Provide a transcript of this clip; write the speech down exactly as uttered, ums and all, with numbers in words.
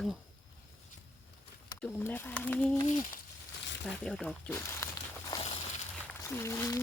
จุ่มแล้วพานี่ พาไปเอาดอกจุ่ม